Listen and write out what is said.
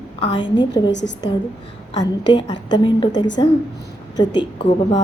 ఆయనే ప్రవేశిస్తాడు. అంటే అర్థమేంటో తెలుసా? ప్రతి గోప.